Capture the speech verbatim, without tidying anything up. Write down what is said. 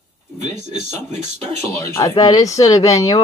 This is something special, R J. I bet it should have been yours.